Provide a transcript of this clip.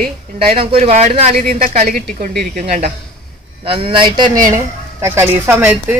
ഉണ്ടായി നമുക്ക് ഒരുപാട് നാളിതിൽ തക്കാളി കിട്ടിക്കൊണ്ടിരിക്കും. കണ്ട, നന്നായിട്ട് തന്നെയാണ് തക്കാളി. ഈ സമയത്ത്.